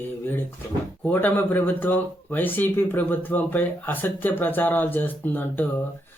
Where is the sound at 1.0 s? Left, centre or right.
Left.